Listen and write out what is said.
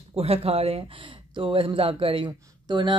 पकौड़ा खा रहे हैं, तो वैसे मजाक कर रही हूँ। तो ना।